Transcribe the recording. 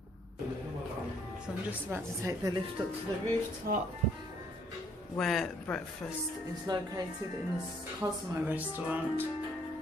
So I'm just about to take the lift up to the rooftop where breakfast is located in this Cosmo restaurant.